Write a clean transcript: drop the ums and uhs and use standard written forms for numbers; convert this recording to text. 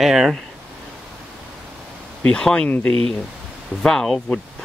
Air behind the valve would